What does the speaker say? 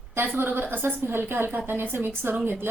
त्याचबरोबर असंच मी हलक्या हलक्या हाताने असं मिक्स करून घेतलं.